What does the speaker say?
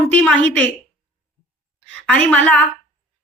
कोणती माहीत आहे आणि मला.